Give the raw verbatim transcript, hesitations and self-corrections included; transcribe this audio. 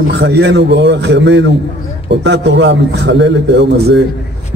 חיינו ואורח ימינו, אותה תורה מתחללת היום הזה.